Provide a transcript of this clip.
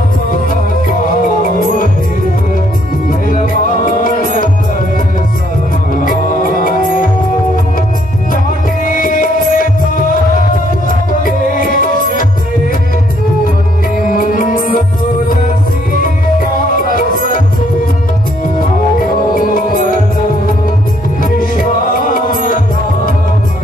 निर्वाण पद।